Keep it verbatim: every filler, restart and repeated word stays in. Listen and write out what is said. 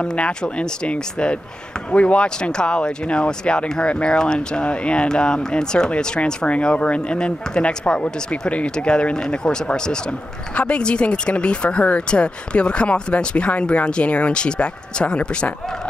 Natural instincts that we watched in college, you know, scouting her at Maryland, uh, and um, and certainly it's transferring over. And, and then the next part will just be putting it together in, in the course of our system. How big do you think it's gonna be for her to be able to come off the bench behind Briann January when she's back to a hundred percent?